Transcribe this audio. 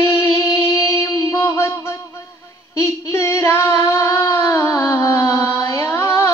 प्रेम बहुत इतराया।